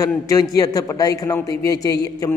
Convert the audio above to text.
អញ្ជើញជាអធិបតីក្នុងទិវាជ័យជំ